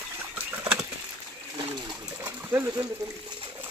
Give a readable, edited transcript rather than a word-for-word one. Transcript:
తెల్లు తెల్లు తెల్లు.